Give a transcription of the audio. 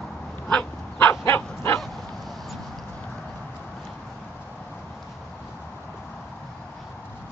(no speech)